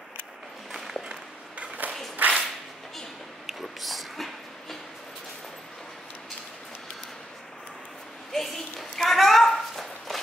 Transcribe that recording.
Whoops. Daisy, Cano!